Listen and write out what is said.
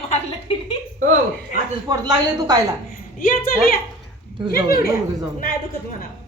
मारलं तिने. हो, आता पोट लागले दुखायला. या, चल या. तिकडे जाऊ, मम्मीकडे जाऊ. नाही दुखत म्हणा.